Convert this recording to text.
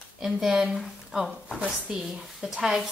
And then, oh, of course the tags.